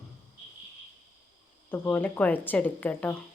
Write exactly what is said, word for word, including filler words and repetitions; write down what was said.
ഇതുപോലെ കുഴച്ചെടുക്കുക കേട്ടോ.